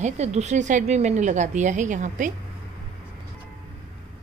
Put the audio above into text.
है। तो दूसरी साइड भी मैंने लगा दिया है यहाँ पे।